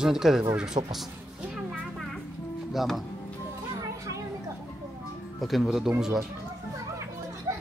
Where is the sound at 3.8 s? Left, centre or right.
Right.